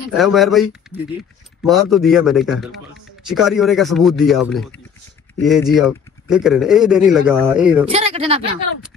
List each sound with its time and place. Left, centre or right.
0.1 s speech: centre
7.8 s speech: centre